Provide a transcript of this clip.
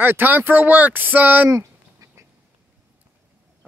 All right, time for work, son.